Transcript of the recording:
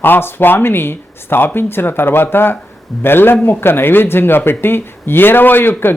ఆ స్వామిని స్థాపించిన తర్వాత బెల్లం ముక్క నైవేద్యంగా పెట్టి 21